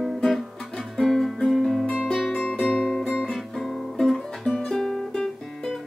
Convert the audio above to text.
(no speech)